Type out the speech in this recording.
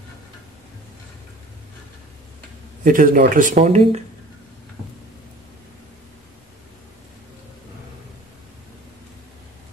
It is not responding.